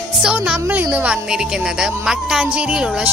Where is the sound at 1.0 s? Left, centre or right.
Centre.